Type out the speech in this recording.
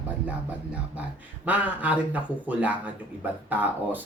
Laban, laban. Maaaring nakukulangan yung ibang tao.